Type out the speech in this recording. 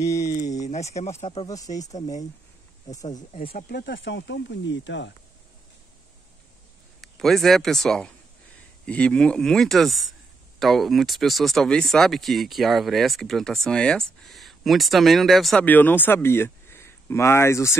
E nós queremos mostrar para vocês também essa plantação tão bonita, ó. Pois é, pessoal. E muitas pessoas talvez sabem que árvore é essa, que plantação é essa. Muitos também não devem saber, eu não sabia. Mas o